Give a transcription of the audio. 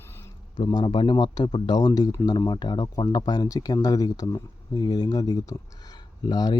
ఇప్పుడు మన బండి మొత్తం ఇప్పుడు డౌన్ దిగుతుంది అనమాట. ఆడ కొండపై నుంచి కిందకి దిగుతున్నాం. ఈ విధంగా దిగుతాం. లారీ.